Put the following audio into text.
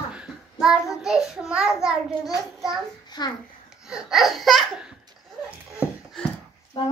Барои шумо зардурустам. Хайр.